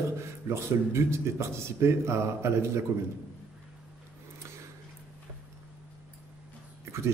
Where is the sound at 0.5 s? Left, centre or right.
Right.